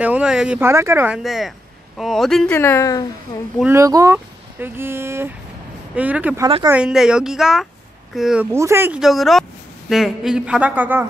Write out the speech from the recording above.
네, 오늘 여기 바닷가를 왔는데 어딘지는 모르고 여기 이렇게 바닷가가 있는데 여기가 그 모세 기적으로, 네, 여기 바닷가가.